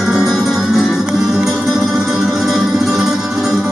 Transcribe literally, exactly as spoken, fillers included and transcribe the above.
(no speech)